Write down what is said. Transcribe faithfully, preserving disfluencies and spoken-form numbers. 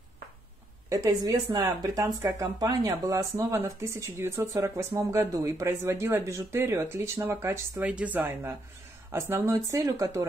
Эта известная британская компания была основана в тысяча девятьсот сорок восьмом году и производила бижутерию отличного качества и дизайна, основной целью которой